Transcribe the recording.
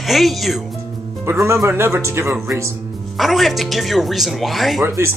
Hate you! But remember never to give a reason. I don't have to give you a reason why. Or at least